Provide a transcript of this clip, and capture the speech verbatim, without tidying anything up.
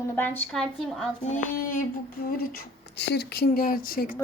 Bunu ben çıkartayım altını. İyi, bu böyle çok çirkin gerçekten.